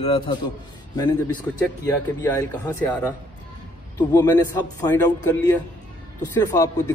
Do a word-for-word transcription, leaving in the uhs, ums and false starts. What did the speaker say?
रहा था। तो मैंने जब इसको चेक किया कि भी ऑयल कहाँ से आ रहा, तो वो मैंने सब फाइंड आउट कर लिया। तो सिर्फ आपको।